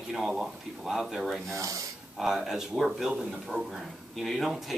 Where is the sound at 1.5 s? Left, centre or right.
Right.